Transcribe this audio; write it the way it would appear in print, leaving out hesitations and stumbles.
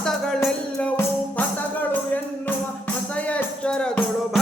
ಮತಗಳೆಲ್ಲವೂ ಪಥಗಳು ಎನ್ನುವ ಹೊಸ ಎಚ್ಚರದೊಳು.